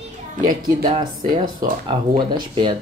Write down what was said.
E aqui dá acesso, ó, à Rua das Pedras.